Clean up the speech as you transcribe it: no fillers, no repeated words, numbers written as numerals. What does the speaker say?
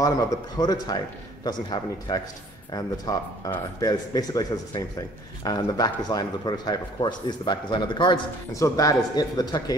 Bottom of the prototype doesn't have any text, and the top basically says the same thing. And the back design of the prototype, of course, is the back design of the cards. And so that is it for the Tukkay